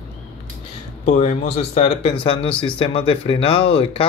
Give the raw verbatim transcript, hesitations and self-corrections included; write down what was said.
Podemos estar pensando en sistemas de frenado, de